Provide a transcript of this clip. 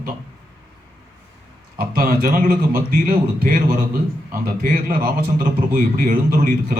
தான். அத்தனை ஜனங்களுக்கு மத்தியில ஒரு தேர் வருது. அந்த தேர்ல ராமச்சந்திர பிரபு எப்படி எழுந்தருளி இருக்கிறார்.